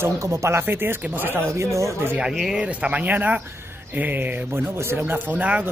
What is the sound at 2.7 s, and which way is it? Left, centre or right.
Speech, centre.